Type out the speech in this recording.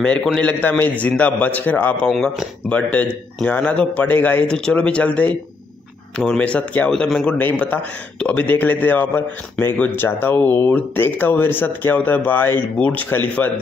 मेरे को नहीं लगता मैं ज़िंदा बचकर आ पाऊँगा, बट जाना तो पड़ेगा ही। तो चलो भी चलते हैं, और मेरे साथ क्या होता है मेरे को नहीं पता, तो अभी देख लेते हैं। वहाँ पर मेरे को जाता हूँ और देखता हूँ मेरे साथ क्या होता है। भाई बुर्ज खलीफा।